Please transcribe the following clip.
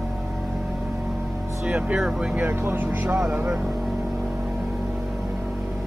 See up here if we can get a closer shot of it.